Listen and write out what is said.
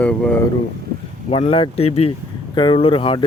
ഒരു 1 lakh TB കഴിവുള്ളൊരു hard.